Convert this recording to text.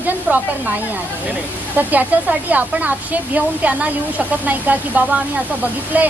Proper नाही आहे, तर त्याच्यासाठी आपण आक्षेप घेऊन त्यांना लिहू शकत नाही का की बाबा, आम्ही असं बघितलंय?